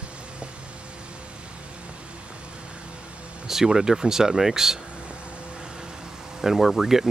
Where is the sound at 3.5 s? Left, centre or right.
Centre.